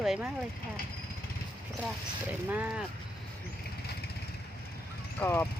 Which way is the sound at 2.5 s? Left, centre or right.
Centre.